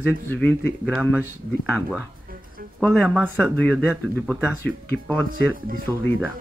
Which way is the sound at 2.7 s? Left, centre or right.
Centre.